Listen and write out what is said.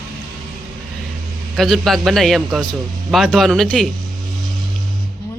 ખજૂર પાક બનાવી એમ કહું છું, બાંધવાનું નથી. હું.